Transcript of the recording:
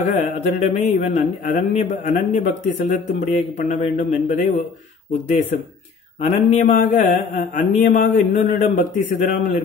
அதனிடமே இவன் அனன்ய பக்தி செலுத்தும்படியாக பண்ண வேண்டும் என்பதே உத்தேசம். அந்நியமாக இன்னொன்னிடம் பக்தி சிதறாமல்.